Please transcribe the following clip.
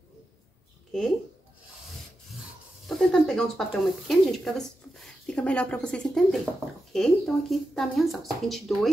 Ok? Tô tentando pegar uns papel mais pequeno, gente, pra ver se fica melhor pra vocês entenderem, ok? Então, aqui tá minhas alças, 22.